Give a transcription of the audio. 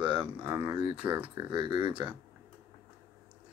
Amerika.